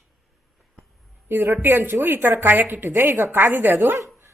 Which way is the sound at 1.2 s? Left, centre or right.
Right.